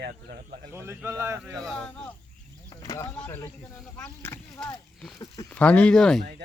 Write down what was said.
পানি নাই।